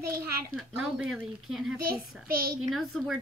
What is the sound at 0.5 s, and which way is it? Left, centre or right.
Speech, centre.